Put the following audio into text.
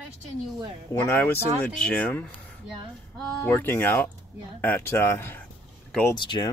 When I was in the gym, working out at Gold's Gym.